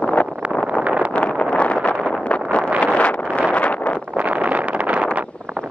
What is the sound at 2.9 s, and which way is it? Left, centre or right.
Vehicle, left.